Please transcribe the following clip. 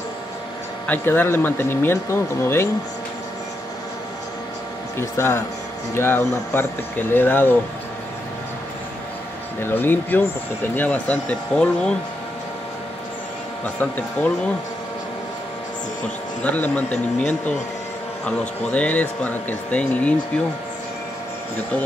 Hay que darle mantenimiento, como ven. Aquí está ya una parte que le he dado de lo limpio, porque tenía bastante polvo, bastante polvo. Y pues darle mantenimiento a los poderes para que estén limpios de todo.